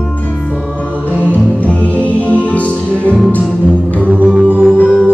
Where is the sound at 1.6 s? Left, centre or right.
Left.